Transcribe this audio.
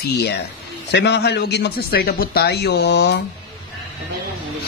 So mga kalugit, magsa-start na po tayo.